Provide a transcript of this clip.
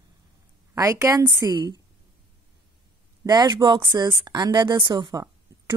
I can see dash boxes under the sofa.